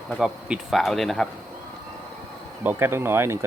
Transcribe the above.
แล้วก็ปิดฝาไว้เลยนะครับ เบาแก๊สน้อยๆหนึ่ง